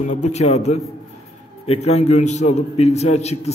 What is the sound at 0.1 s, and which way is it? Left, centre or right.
A man's voice, left.